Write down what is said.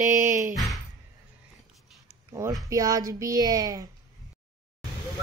और प्याज भी है।